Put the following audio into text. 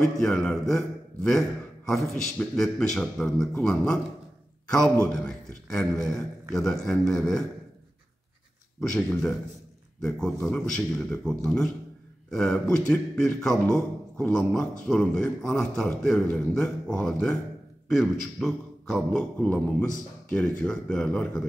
Yerlerde ve hafif işletme şartlarında kullanılan kablo demektir. NV ya da NVV bu şekilde de kodlanır, bu şekilde de kodlanır. Bu tip bir kablo kullanmak zorundayım. Anahtar devrelerinde o halde 1,5'luk kablo kullanmamız gerekiyor değerli arkadaşlar.